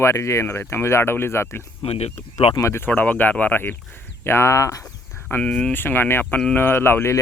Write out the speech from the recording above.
वारे जे येणार आहे त्यामध्ये अडवले जातील, म्हणजे प्लॉटमध्ये थोडा गारवा राहील. या अनुषंगाने आपण लावलेले.